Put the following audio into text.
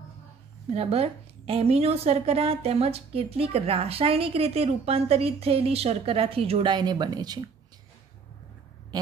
બરાબર? એમિનો શર્કરા તેમજ કેટલીક રાસાયણિક રીતે રૂપાંતરિત થયેલી શર્કરાથી જોડાઈને બને છે.